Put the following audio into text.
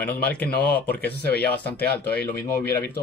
Menos mal que no, porque eso se veía bastante alto, ¿eh? Y lo mismo hubiera abierto.